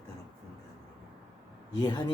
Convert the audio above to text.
따라 분배하느라고. 이해하니?